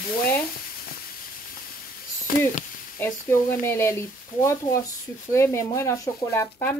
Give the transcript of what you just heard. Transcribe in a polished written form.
Bwè sik. Èske ou renmen lè li twò twò sikre? Men mwen nan chokola pa m.